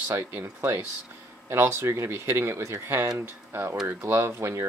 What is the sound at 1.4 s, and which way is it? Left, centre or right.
Speech, right.